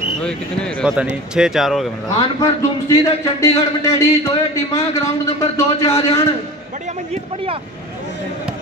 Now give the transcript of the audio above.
कितने? पता नहीं, 6-4 हो गए मतलब। खानपुर धुमसी ते चंडीगढ़ मंडेड़ी दोए टीमां ग्राउंड नंबर 2 च आ जान। बढ़िया मंजीत बढ़िया।